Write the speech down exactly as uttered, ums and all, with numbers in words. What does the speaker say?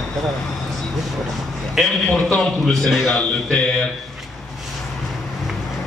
Important pour le Sénégal, le T E R.